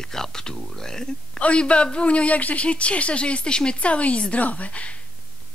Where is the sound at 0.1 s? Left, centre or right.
Centre.